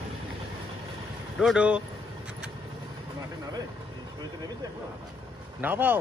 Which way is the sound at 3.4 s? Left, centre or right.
Centre.